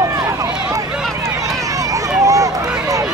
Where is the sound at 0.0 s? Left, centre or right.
Right.